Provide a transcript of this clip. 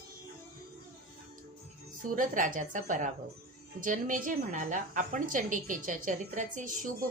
सुरत राजाचा पराभव. जनमेजय म्हणाला, आपण चंडिकेच्या चरित्राचे शुभ.